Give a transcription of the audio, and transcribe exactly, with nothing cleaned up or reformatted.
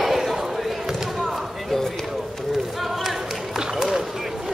Dos, tres.